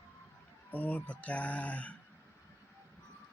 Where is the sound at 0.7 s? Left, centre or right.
Left.